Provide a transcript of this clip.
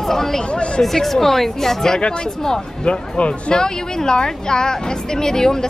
Only. 6 points. Yeah, 10 points more. Oh, so now you win large, it's the medium, the